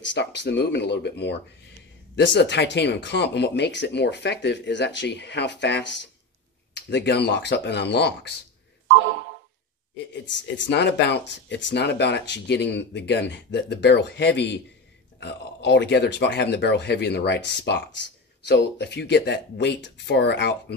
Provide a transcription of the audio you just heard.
It stops the movement a little bit more. This is a titanium comp, and what makes it more effective is actually how fast the gun locks up and unlocks. It's not about actually getting the gun, the barrel heavy altogether. It's about having the barrel heavy in the right spots. So if you get that weight far out